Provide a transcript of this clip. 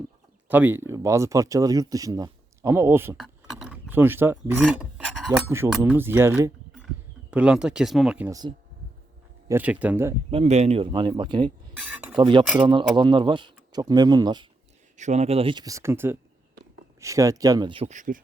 Tabii bazı parçalar yurt dışından ama olsun. Sonuçta bizim yapmış olduğumuz yerli pırlanta kesme makinesi. Gerçekten de ben beğeniyorum hani makineyi. Tabii yaptıranlar, alanlar var. Çok memnunlar. Şu ana kadar hiçbir sıkıntı, şikayet gelmedi çok şükür.